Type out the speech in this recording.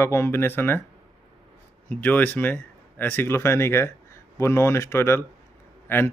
Combination है। जो इसमें एसिक्लोफेनिक है वो नॉन स्टेरॉइडल।